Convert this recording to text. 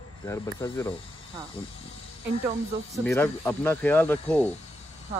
प्यार बरसाते रहो। हाँ, in terms of मेरा अपना ख्याल रखो। हाँ।